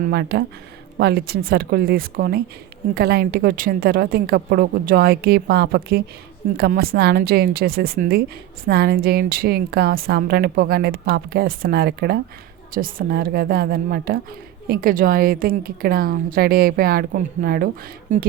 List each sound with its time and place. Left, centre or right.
0.0 s a woman's voice: right